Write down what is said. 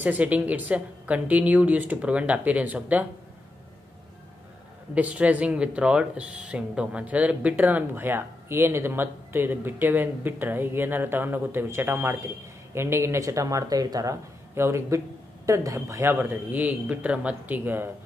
Necessitating its continued use to prevent the appearance of the distressing withdrawal syndrome ಅಂತ ಹೇಳಿದ್ರೆ, ಬಿಟ್ಟರೆ ನಮ್ಗೆ ಭಯ ಏನಿದೆ ಮತ್ತು ಇದು ಬಿಟ್ಟೇವೆ ಅಂತ ಬಿಟ್ಟರೆ ಈಗ ಏನಾರು ತಗೊಂಡೋಗುತ್ತೇವೆ, ಚಟ ಮಾಡ್ತೀರಿ, ಎಣ್ಣೆ ಗಿಣ್ಣೆ ಚಟ ಮಾಡ್ತಾ ಇರ್ತಾರೆ, ಅವ್ರಿಗೆ ಬಿಟ್ಟರೆ ಭಯ ಬರ್ತದೆ, ಈಗ ಬಿಟ್ಟರೆ ಮತ್ತೀಗ.